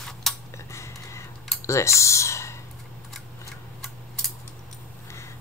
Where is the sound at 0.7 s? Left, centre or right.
Left.